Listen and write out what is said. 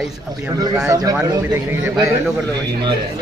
अभी हम लोग आए जवान मूवी देखने के लिए। भाई हेलो कर दो भाई।